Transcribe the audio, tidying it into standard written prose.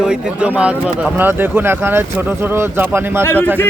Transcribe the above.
ঐতিহ্য মাছ বাজার। আপনারা দেখুন এখানে ছোট ছোট জাপানি মাছ বেচা।